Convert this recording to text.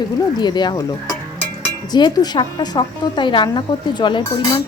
সেগুলো দিয়ে দেওয়া হলো। যেহেতু শাকটা শক্ত, তাই রান্না করতে জলের পরিমাণ।